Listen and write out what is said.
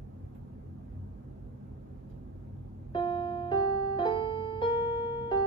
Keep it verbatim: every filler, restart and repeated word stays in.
(no speech)